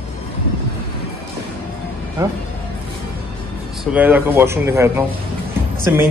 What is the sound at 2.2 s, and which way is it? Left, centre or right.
Speech, centre.